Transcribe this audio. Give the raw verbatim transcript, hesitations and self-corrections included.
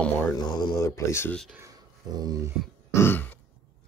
Walmart and all them other places. Um,